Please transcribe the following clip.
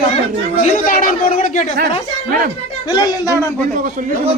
నీళ్ళు తాగడానికి పోవడం కూడా గేట్ వేస్తారా? పిల్లలు నీళ్ళు తాగడానికి పోతే.